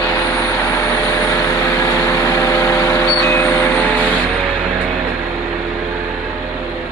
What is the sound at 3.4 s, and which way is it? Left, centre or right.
Vehicle, left.